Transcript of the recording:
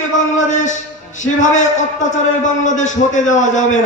বাংলাদেশ সেভাবে অত্যাচারের বাংলাদেশ হতে দেওয়া যাবে না।